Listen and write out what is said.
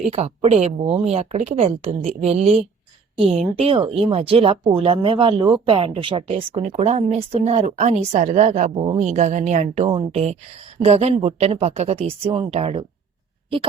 ఇక అప్పుడే భూమి అక్కడికి వెళ్తుంది. వెళ్ళి, ఏంటి ఈ మధ్యలో పూలు అమ్మే వాళ్ళు ప్యాంటు షర్ట్ వేసుకుని కూడా అమ్మేస్తున్నారు అని సరదాగా భూమి గగన్ని అంటూ ఉంటే గగన్ బుట్టను పక్కకు తీసి ఉంటాడు. ఇక.